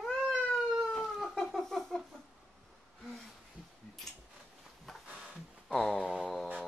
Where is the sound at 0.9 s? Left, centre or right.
Centre.